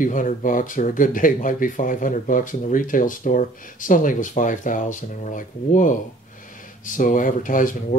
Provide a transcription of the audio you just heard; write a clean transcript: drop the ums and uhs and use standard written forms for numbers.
Few hundred bucks, or a good day might be $500 in the retail store. Suddenly it was 5,000, and we're like, whoa. So advertisement